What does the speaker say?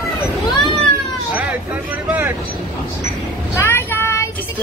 Alright, time for the bye. Bye, guys!